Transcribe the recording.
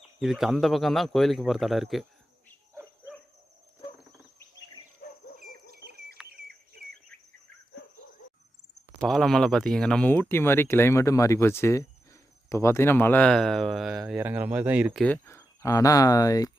இதுக்கு அந்த பக்கம் தான் கோயிலுக்கு போகிற தடை இருக்குது. பாலமலை பார்த்திங்க, நம்ம ஊட்டி மாதிரி கிளைமேட்டும் மாறி போச்சு. இப்போ பார்த்தீங்கன்னா மழை இறங்குற மாதிரி தான் இருக்குது. ஆனால்.